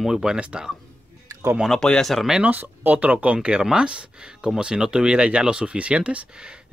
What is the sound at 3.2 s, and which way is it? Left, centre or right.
Speech, right.